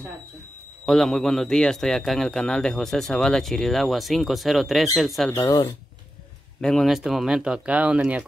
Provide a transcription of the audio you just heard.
Hola, muy buenos días. Estoy acá en el canal de José Zavala Chirilagua 503 El Salvador. Vengo en este momento acá donde ni a